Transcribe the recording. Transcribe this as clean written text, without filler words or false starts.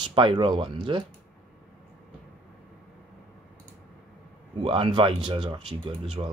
Spiral ones, eh? Ooh, and visors are actually good as well.